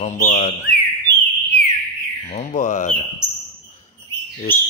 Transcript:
Vambora. Vambora. Esse